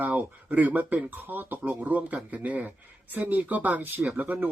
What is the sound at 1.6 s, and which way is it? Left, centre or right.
Speech, right.